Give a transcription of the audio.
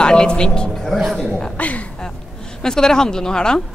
Er han litt flink. Ja. Men skal dere handle noe her, da?